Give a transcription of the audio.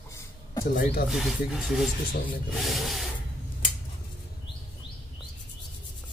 Light आती दिखेगी सूरज के सामने करेगा।